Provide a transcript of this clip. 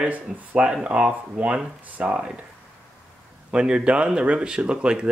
And flatten off one side. When you're done, the rivet should look like